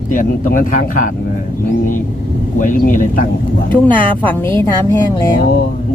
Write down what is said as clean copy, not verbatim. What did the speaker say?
เตือนตรงนั้นทางขาดนะมันมีกลวยหรือมีอะไรตั้งขวาง ทุ่งนาฝั่งนี้น้ำแห้งแล้ว โอ้